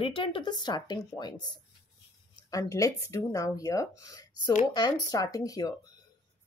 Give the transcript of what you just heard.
Return to the starting points. And let's do now here. So I am starting here.